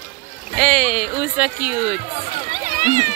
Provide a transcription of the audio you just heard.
Hey, who's so cute?